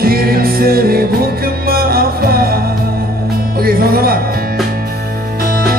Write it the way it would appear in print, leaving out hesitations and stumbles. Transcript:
Kirim seribu kemaafan. Okey, sama-sama.